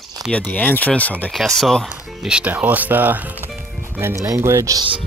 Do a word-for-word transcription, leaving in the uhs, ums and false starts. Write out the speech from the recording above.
Here the entrance of the castle, Isten hozta, many languages.